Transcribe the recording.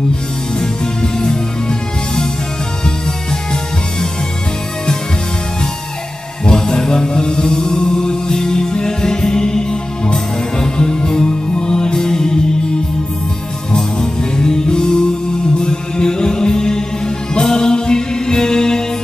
我在梦中有想着你，我在梦中有看你，看你千年轮回中你，梦中的。